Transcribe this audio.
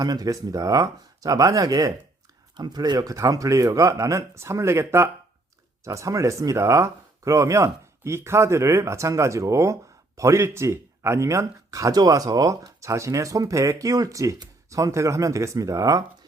하면 되겠습니다. 자, 만약에 한 플레이어, 그 다음 플레이어가 나는 3을 내겠다. 자, 3을 냈습니다. 그러면 이 카드를 마찬가지로 버릴지 아니면 가져와서 자신의 손패에 끼울지 선택을 하면 되겠습니다.